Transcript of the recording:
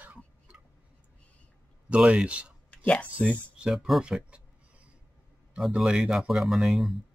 Delays. Yes. See? Is that perfect? I delayed. I forgot my name.